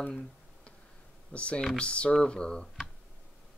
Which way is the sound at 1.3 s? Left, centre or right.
Left.